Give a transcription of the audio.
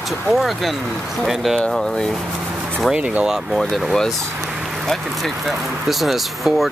To Oregon. Cool. And hold on, it's raining a lot more than it was. I can take that one. This one has 4.